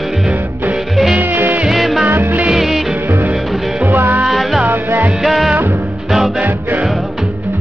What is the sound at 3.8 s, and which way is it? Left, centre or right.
Music, right.